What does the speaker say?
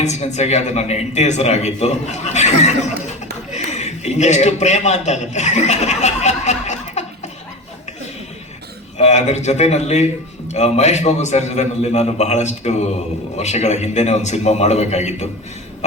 Coincidence ಆಗಿ ಅದು ನನ್ನ ಹೆಂಡತಿ ಹೆಸರಾಗಿತ್ತು. ಹಿಂಗೆ ಎಷ್ಟು ಪ್ರೇಮ ಅಂತ ಆಗುತ್ತೆ. ಅದರ ಜೊತೆನಲ್ಲಿ ಮಹೇಶ್ ಬಾಬು ಸರ್ ಜೊತೆನಲ್ಲಿ ನಾನು ಬಹಳಷ್ಟು ವರ್ಷಗಳ ಹಿಂದೆನೆ ಒಂದು ಸಿನಿಮಾ ಮಾಡಬೇಕಾಗಿತ್ತು.